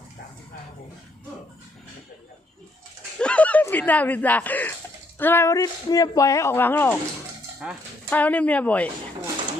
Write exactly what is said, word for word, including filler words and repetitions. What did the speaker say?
ปิดหน้าปิดตา ทำไมวันนี้เมียปล่อยให้ออกมาข้างนอก ฮะ ทำไมวันนี้เมียปล่อย